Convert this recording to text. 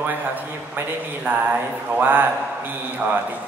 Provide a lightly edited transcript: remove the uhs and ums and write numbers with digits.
ด้วยครับที่ไม่ได้มีไลฟ์เพราะว่ามีติด